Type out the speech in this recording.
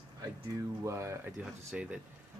I do have to say that.